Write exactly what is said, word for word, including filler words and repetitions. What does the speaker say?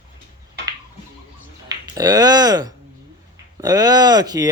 เออ เออเขีย